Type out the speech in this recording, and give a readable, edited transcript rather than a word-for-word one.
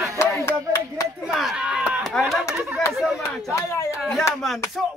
So he's a very great man. I love this guy so much. Yeah, man. So.